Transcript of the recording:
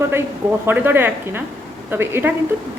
তাই হরে দরে এক কিনা, তবে এটা কিন্তু।